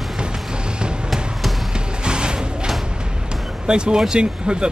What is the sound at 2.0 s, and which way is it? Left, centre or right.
Music, right.